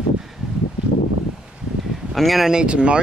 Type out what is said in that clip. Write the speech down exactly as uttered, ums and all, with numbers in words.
I'm gonna need to mow.